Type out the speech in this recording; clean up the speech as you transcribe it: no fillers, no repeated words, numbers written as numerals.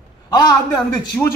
아, 안돼, 안돼. 지워지.